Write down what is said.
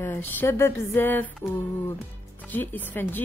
شابه بزاف وتجي اسفنجيه.